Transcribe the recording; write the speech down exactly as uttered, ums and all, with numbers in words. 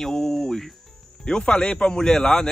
Hoje. Eu falei pra mulher lá, né?